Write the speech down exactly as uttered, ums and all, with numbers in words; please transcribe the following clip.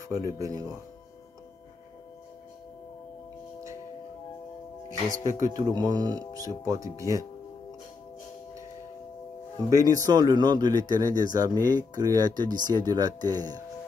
Frère le Béninois. J'espère que tout le monde se porte bien. Nous bénissons le nom de l'Éternel des armées, créateur du ciel et de la terre.